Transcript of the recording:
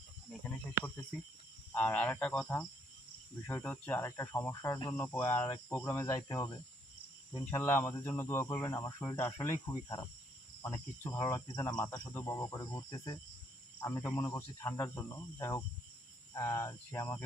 আমি এখানেই শেষ করতেছি। আর আরেকটা কথা, বিষয়টা হচ্ছে আরেকটা সমস্যার জন্য আর এক প্রোগ্রামে যাইতে হবে। তো ইনশাল্লাহ আমাদের জন্য দোয়া করবেন। আমার শরীরটা আসলেই খুবই খারাপ, মানে কিচ্ছু ভালো লাগতেছে না, মাথা শুধু বব করে ঘুরতেছে। আমি তো মনে করছি ঠান্ডার জন্য। যাই হোক, সে আমাকে।